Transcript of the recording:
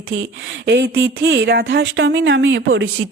এই তিথি রাধাষ্টমী নামে পরিচিত।